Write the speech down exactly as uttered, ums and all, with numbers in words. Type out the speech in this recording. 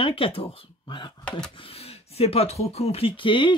quatorze. Voilà. C'est pas trop compliqué.